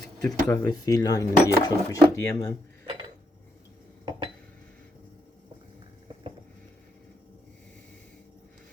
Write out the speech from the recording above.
Türk kahvesiyle aynı diye çok bir şey diyemem.